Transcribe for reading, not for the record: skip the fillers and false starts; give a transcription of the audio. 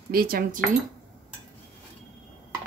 2 ચમચી.